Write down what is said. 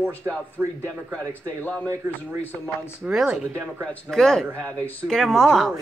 Forced out three Democratic state lawmakers in recent months. Really? So the Democrats no Good. longer have a Get them all out.